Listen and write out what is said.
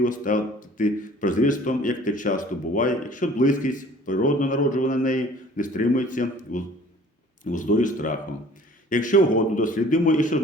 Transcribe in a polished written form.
Стати презирством, як те часто буває, якщо близькість, природно народжувана нею, не стримується вуздою страху. Якщо вгодно, дослідимо і що.